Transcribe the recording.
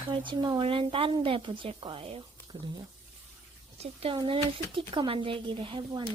그렇지만 원래는 다른 데 붙일 거예요. 그래요? 어쨌든 오늘은 스티커 만들기를 해보았는데.